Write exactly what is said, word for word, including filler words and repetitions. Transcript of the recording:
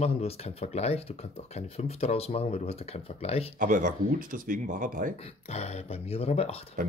Machen, du hast keinen Vergleich, du kannst auch keine fünf daraus machen, weil du hast ja keinen Vergleich. Aber er war gut, deswegen war er bei? Äh, bei mir war er bei acht. Bei